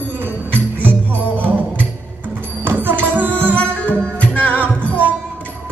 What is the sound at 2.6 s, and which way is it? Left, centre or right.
Music, right.